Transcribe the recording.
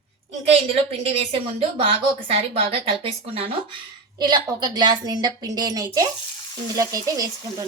ఇంకా ఇందులో పిండి వేసే ముందు బాగా ఒకసారి బాగా కలిపేసుకున్నాను. ఇలా ఒక గ్లాస్ నిండా పిండి అయితే ఇందులోకి అయితే వేసుకుంటున్నాను.